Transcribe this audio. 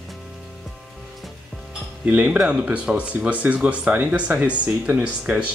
E lembrando, pessoal, se vocês gostarem dessa receita, não esquece